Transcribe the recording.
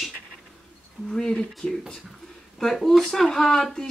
Really cute. They also had these